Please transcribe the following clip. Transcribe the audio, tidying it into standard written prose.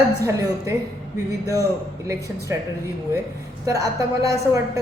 झाले होते विविध इलेक्शन स्ट्रॅटर्जीमुळे. तर आता मला असं वाटतं.